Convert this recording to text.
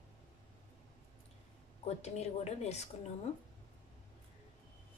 కొత్తిమీర కూడా వేసుకున్నాము.